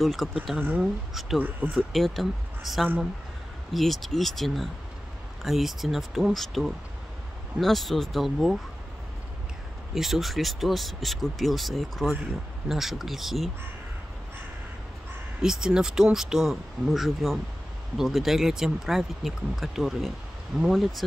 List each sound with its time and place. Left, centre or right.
0.0 s speech: centre
0.6 s speech: centre
1.8 s speech: centre
9.9 s speech: centre
15.4 s speech: centre